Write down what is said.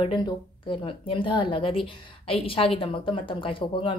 ꯕꯔꯗꯟꯗꯣ ꯀꯩꯅꯣ ꯅꯦꯝꯊꯍꯜꯂꯒꯗꯤ ꯑꯩ ꯏꯁꯥꯒꯤꯗꯃꯛꯇ ꯃꯇꯝ ꯀꯥꯏꯊꯣꯛꯄ ꯉꯝꯃꯤ꯫